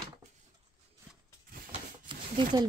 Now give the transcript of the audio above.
خديت.